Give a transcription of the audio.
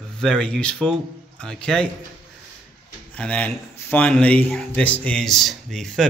Very useful. Okay. And then finally, this is the third